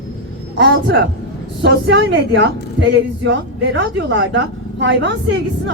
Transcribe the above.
6. Sosyal medya, televizyon ve radyolarda hayvan sevgisini